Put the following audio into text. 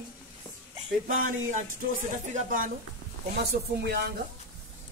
Pepani anthu tonse tafika pano komanso mfumu yanga.